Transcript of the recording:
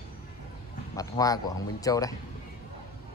Mặt hoa của Hồng Minh Châu đây.